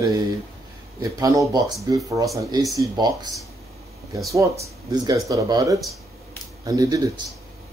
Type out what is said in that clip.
A panel box built for us, an AC box. Guess what? These guys thought about it and they did it.